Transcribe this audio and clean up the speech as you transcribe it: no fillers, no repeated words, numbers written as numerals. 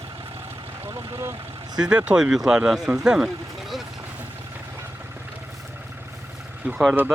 Oğlum durun. Siz de toy bıyıklardansınız değil mi? Yukarıda da.